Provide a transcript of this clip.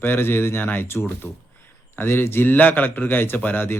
Prepare ചെയ്ത് ഞാൻ അയച്ചു കൊടുത്തു. അതിൽ ജില്ലാ കളക്ടർക്ക് അയച്ച പരാതി.